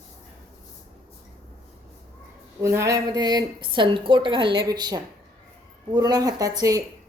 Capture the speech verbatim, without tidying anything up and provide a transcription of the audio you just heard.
उन्हाळ्यामध्ये सनकोट घालण्यापेक्षा पूर्ण हाताचे.